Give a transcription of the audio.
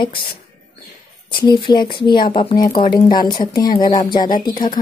Chilli flakes भी आप अपने अकॉर्डिंग डाल सकते हैं। अगर आप ज़्यादा तीखा।